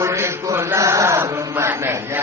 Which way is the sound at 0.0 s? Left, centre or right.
Right.